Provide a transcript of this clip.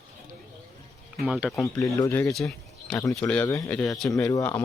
মালটা complete load হয়ে গেছে, এখনই চলে যাবে। এটা যাচ্ছে মেরুয়া।